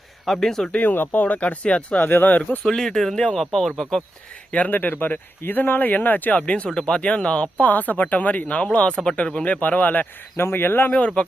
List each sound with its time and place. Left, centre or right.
0.3 s speech: centre
0.7 s speech: left
2.0 s speech: left
2.6 s speech: centre
4.7 s speech: left
6.7 s speech: centre
7.6 s speech: left
10.3 s speech: left
10.9 s speech: left